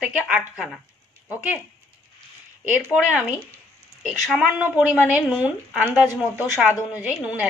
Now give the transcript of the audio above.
থেকে 8খানা। ওকে, এরপরে আমি সামান্য পরিমাণে নুন, আন্দাজ মতো স্বাদ অনুযায়ী নুন।